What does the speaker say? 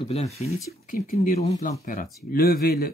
ب l'infinitif، كيمكن نديروهم ب l'impératif. Levez.